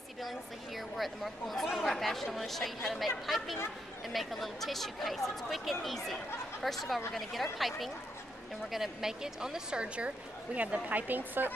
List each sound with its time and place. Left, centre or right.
0.2 s a woman's voice: centre; by 11.5 s right